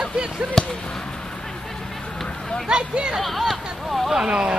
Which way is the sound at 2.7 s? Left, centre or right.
Right.